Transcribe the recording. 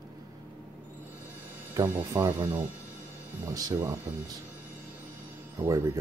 Gamble 5 and up. Let's see what happens. Away we go.